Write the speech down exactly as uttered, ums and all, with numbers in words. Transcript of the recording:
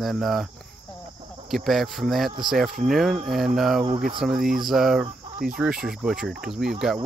Then uh, get back from that this afternoon, and uh, we'll get some of these uh, these roosters butchered, because we've got.